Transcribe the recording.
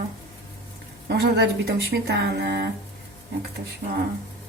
Można dodać bitą śmietanę, jak ktoś ma.